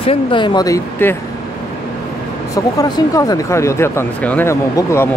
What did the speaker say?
仙台まで行って、そこから新幹線で帰る予定だったんですけどね、もう僕はも